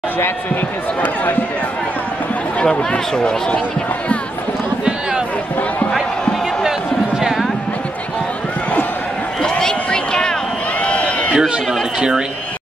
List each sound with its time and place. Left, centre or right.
1.0 s speech: left
2.6 s speech: centre
7.2 s music: centre
9.4 s a sound: centre
10.8 s crowd: left
11.3 s speech: centre